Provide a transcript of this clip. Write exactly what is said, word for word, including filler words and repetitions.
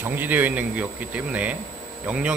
정지되어 있는 거였기 때문에 영영.